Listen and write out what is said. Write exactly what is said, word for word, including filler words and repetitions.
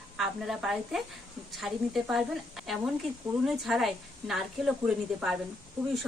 আপনারা বাড়িতে ছাড়িয়ে নিতে পারবেন, এমনকি কুড়ুনি ছাড়াই নারকেলও কুড়ে নিতে পারবেন। খুবই।